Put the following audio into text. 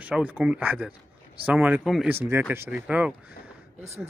تعاود لكم الأحداث. السلام عليكم، الاسم ديالك شريفه؟ الاسم.